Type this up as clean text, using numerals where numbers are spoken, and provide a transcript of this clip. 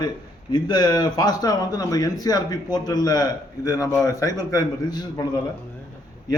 இந்த ஃபாஸ்ட்டாக வந்து நம்ம என்சிஆர்பி போர்ட்டலில் இது நம்ம cyber crime register பண்ணதால்.